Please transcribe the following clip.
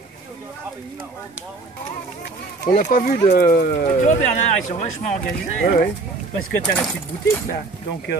On n'a pas vu de... Tu vois Bernard, ils sont vachement organisés. Ouais. Parce que tu as la petite boutique là. Donc.